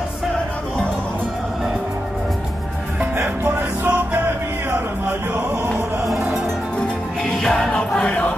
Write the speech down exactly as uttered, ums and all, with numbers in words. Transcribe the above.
Se enamora. Es por eso que mi alma llora y ya no puedo.